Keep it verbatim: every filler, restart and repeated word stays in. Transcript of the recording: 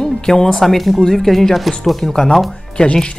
Que é um lançamento inclusive que a gente já testou aqui no canal, que a gente